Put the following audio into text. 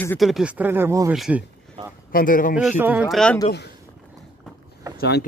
Tutte le piastrelle a muoversi quando eravamo usciti. Stavamo entrando. C'è anche.